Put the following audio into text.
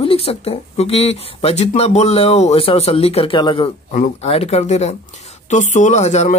भी लिख सकते हैं, क्योंकि भाई जितना बोल रहे हो वैसा वैसा लिख करके अलग हम लोग ऐड कर दे रहे हैं। तो 16,000 में।